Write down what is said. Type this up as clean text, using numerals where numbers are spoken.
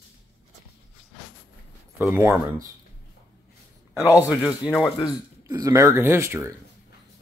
For the Mormons. And also just, you know what, this is American history.